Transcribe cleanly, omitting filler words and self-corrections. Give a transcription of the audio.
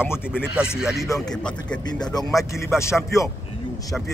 Mbote ebele place oyali. Donc Patrick Binda, donc Makiliba champion, champion.